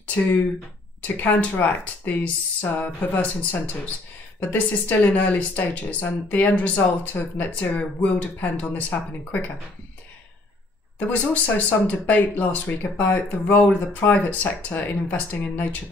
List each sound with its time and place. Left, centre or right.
1.0 s speech: left
11.0 s speech: left